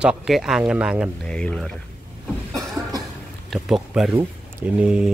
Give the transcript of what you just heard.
Coke angen-angen ya lur. Debok baru ini.